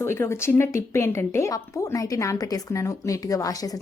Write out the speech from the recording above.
So ఇక్కడ ఒక చిన్న టిప్ ఏంటంటే, పప్పు నైట్ నానపెట్టేసుకున్నాను, నీట్గా వాష్ చేసి.